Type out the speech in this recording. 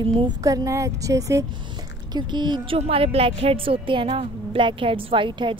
Remove करना है अच्छे से, क्योंकि जो हमारे ब्लैक हेड्स होते हैं ना, black heads, white heads.